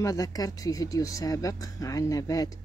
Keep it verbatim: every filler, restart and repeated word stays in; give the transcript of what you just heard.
كما ذكرت في فيديو سابق عن نبات.